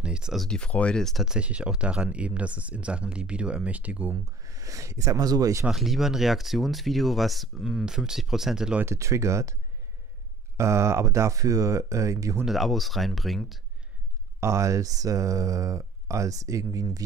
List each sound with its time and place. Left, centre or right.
0.0 s a sound: centre
0.4 s speech: centre
1.2 s speech: centre
4.1 s speech: right
5.7 s speech: centre
8.8 s speech: right
10.6 s speech: right
12.4 s speech: centre
14.4 s speech: right